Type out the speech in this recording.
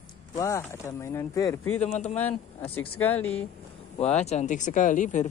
Wah, ada mainan Barbie teman-teman. Asik sekali. Wah, cantik sekali Barbie.